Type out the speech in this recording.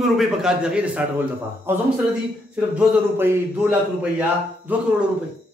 روپۍ په کار دي هغې د سټارټولو لپاره، او زموږ سره دي صرف 2000 روپۍ، 2 لاک روپۍ یا 2 کروړ روپۍ.